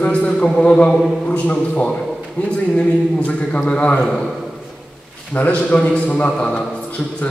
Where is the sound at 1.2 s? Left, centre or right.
Centre.